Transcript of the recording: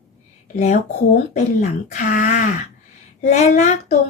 แล้วโค้งเป็นหลังคา และลากตรง